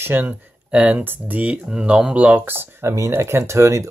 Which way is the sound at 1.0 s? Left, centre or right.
Right.